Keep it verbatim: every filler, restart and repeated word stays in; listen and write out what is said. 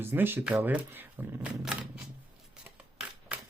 Знищити, але.